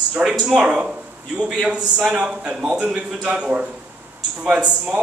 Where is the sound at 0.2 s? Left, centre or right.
Centre.